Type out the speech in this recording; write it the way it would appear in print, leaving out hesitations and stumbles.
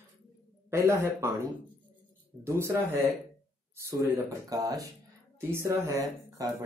پہلا ہے پانی، دوسرا ہے سورج دا پرکاش، تیسرا ہے کاربن۔